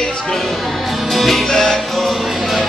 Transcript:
It's good to be back home.